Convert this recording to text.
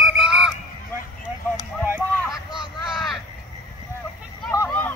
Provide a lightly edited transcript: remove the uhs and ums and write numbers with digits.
Weren't holding away.